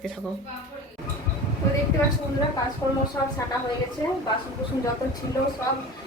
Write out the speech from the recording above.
থাকো। তো দেখতে পাচ্ছ বন্ধুরা, কাজকর্ম সব ছাটা হয়ে গেছে, বাসন কুসন যত ছিল সব।